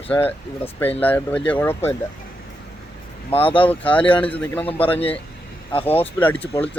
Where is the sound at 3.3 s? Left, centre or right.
Left.